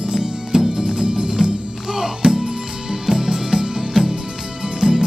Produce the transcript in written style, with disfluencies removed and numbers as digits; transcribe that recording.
(no speech)